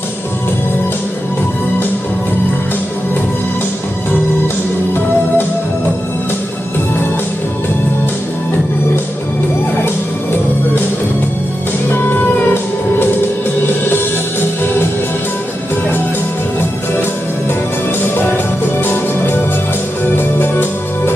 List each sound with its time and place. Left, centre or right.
11.9 s music: left
13.7 s music: left
18.8 s music: left